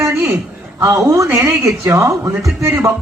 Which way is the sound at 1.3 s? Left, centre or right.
Right.